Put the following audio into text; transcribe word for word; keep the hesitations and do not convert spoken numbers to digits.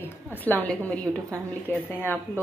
अस्सलाम वालेकुम मेरी यूट्यूब फैमिली, कैसे हैं आप लोग?